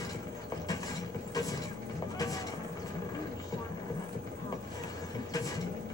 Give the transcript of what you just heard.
Under shotgun. Help.